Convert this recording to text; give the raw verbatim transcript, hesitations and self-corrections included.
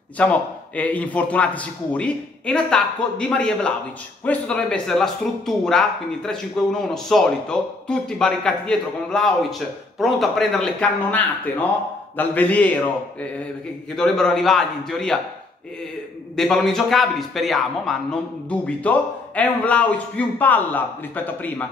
Diciamo, eh, infortunati sicuri, e in attacco Di Maria e Vlahovic. Questo dovrebbe essere la struttura, quindi tre cinque uno uno solito, tutti barricati dietro con Vlahovic pronto a prendere le cannonate, no? Dal veliero, eh, che, che dovrebbero arrivargli in teoria eh, dei palloni giocabili, speriamo, ma non dubito. È un Vlahovic più in palla rispetto a prima.